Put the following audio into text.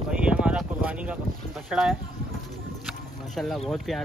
भाई ये हमारा कुर्बानी का बछड़ा है, माशाल्लाह बहुत प्यारा।